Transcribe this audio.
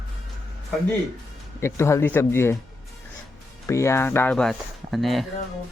હલ્દી. એક તો હલ્દી સબ્જી છે, પછી આ દાળ ભાત અને.